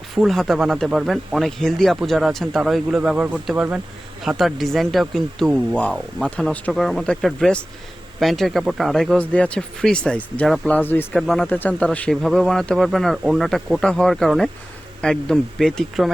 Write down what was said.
ফুল হাতা বানাতে পারবেন। অনেক হেলদি আপু যারা আছেন তারাও এগুলো ব্যবহার করতে পারবেন। হাতার ডিজাইনটাও কিন্তু ওয়াও, মাথা নষ্ট করার মতো একটা ড্রেস। প্যান্টের কাপড়টা 2.5 গজ দেওয়া আছে, ফ্রি সাইজ। যারা প্লাজো স্কার্ট বানাতে চান তারা সেভাবেও বানাতে পারবেন। আর ওড়নাটা কোটা হওয়ার কারণে একদম ব্যতিক্রম।